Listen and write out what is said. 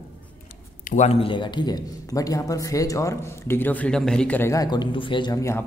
1 मिलेगा, ठीक है। बट यहाँ पर फेज और degree of freedom very करेगा, according to phase हम यहाँ।